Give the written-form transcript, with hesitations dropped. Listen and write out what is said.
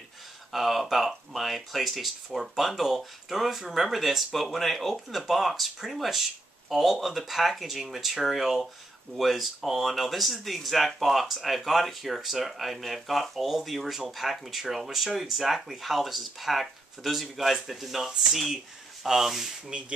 About my PlayStation 4 bundle. Don't know if you remember this, but when I opened the box, pretty much all of the packaging material was on. Now this is the exact box. I've got it here because I've got all the original packing material. I'm going to show you exactly how this is packed for those of you guys that did not see me.